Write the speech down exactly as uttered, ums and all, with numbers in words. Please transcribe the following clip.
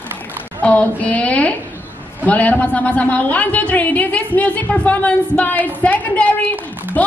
Oke. Boleh hormat sama-sama. One, two, three. This is music performance by Secondary.